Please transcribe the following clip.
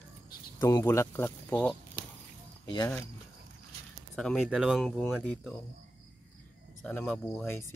Itong bulaklak po. Ayan. Saka may dalawang bunga dito. Oh. Sana mabuhay sila.